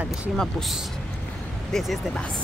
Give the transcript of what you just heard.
Nagishima bus. This is the bus.